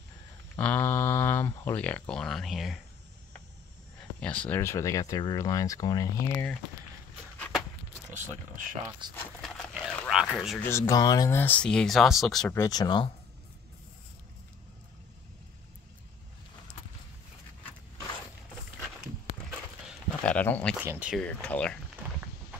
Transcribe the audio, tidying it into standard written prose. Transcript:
What do we got going on here? Yeah, so there's where they got their rear lines going in here. Let's look at those shocks. Yeah, the rockers are just gone in this. The exhaust looks original. Not bad. I don't like the interior color.